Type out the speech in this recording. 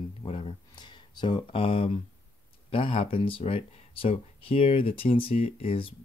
Whatever. So that happens, right? So here the Teensy is